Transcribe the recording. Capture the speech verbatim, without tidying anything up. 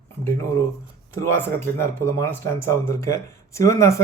அப்படின்னு ஒரு திருவாசகத்துலேருந்து அற்புதமான ஸ்டான்ஸாக வந்திருக்கு. சிவந்தாசர்.